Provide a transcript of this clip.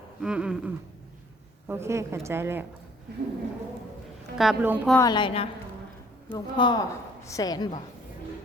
อืมโอเคเข้าใจแล้ว กับหลวงพ่ออะไรนะ หลวงพ่อแสนบอก